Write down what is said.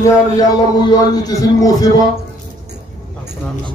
Ñaan Yàlla mu yoon ñi ci suñ musiba.